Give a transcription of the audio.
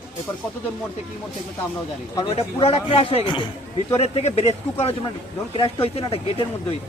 এরপর কতজন মরছে কি মরছে এগুলো তো আমরাও জানি, কারণ ওটা পুরাটা ক্র্যাশ হয়ে গেছে। ভিতরের থেকে রেস্কিউ করার জন্য যখন ক্র্যাশ হয়েছে না, ওটা গেটের মধ্যে হয়েছে।